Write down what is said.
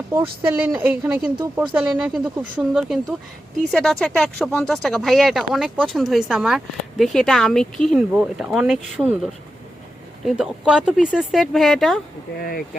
Porcelain, এইখানে কিন্তু পোর্সেলিনের কিন্তু খুব সুন্দর কিন্তু টি সেট আছে একটা 150 টাকা। ভাইয়া এটা অনেক পছন্দ হয়েছে আমার, দেখি এটা আমি কিনবো, এটা অনেক সুন্দর। কিন্তু কত পিসের সেট ভাইয়া এটা? এটা?